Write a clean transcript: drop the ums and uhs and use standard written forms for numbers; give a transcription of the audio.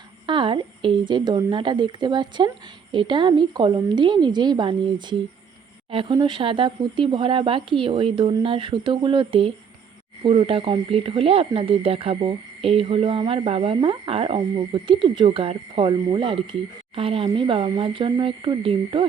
আর এই যে দোলনাটা দেখতে পাচ্ছেন, এটা আমি কলম দিয়ে নিজেই বানিয়েছি। এখনও সাদা পুঁতি ভরা বাকি ওই দোলনার সুতোগুলোতে। পুরোটা কমপ্লিট হলে আপনাদের দেখাবো। এই হলো আমার বাবা মা আর অম্বুবাচীর জোগাড়, ফলমূল আর কি। আর আমি বাবা মার জন্য একটু ডিম টোস্ট।